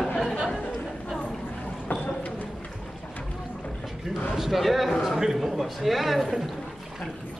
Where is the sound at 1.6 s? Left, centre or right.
Left.